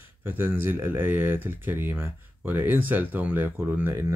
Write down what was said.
فتنزل الآيات الكريمة: ولئن سألتهم ليقولن إن.